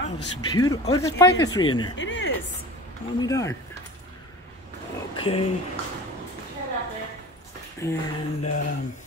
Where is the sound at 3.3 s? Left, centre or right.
Centre.